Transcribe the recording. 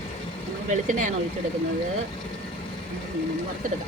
നമ്മൾ വെളിച്ചെണ്ണയാണ് ഒഴിച്ചെടുക്കുന്നത്. മീനൊന്ന് വറുത്തെടുക്കാം.